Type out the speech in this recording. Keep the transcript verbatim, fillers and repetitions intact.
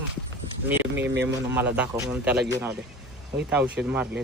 मी मी मी म्हणून मला दाखव म्हणून त्याला घेऊन आले. इथं औषध मारले.